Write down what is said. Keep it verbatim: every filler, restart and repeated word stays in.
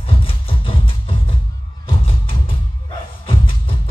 (no speech)